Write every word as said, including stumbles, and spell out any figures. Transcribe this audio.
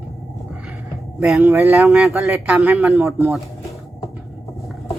แบ่งไว้แล้วไงก็เลยทำให้มันหมดหมด